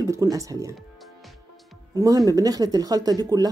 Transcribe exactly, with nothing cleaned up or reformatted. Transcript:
بتكون أسهل يعني. المهم بنخلط الخلطة دي كلها.